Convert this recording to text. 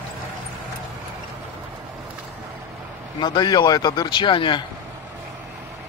Надоело это дырчание.